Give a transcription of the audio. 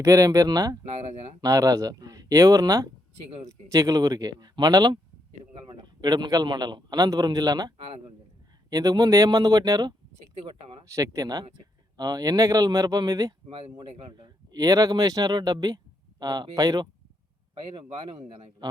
పేరు ఏం పేరునా? నాగరాజన. నాగరాజు. ఏ ఊరునా? చీకలూరికి. చీకులగురికి. మండలం? ఇడుపుగల్ మండలం. విడపనకల్ మండలం, అనంతపురం జిల్లానా? అనంతపురం జిల్లా. ఇంతకుముందు ఏం మందు కొట్టినారు? శక్తి కొట్టామనా. శక్తినా? శక్తి. ఎన్ని ఎకరాలు మిరప మీది? మాది 3 ఎకరాలు ఉంటుంది. ఏ రకం వేసినారు డబ్బి? పైరు? పైరు బాగానే ఉంది అన్న ఇప్పుడు.